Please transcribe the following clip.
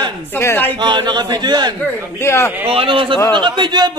Sige. Ah, naka-video yan. Hindi ah. Oh, ano sasabihin? Naka-video yan.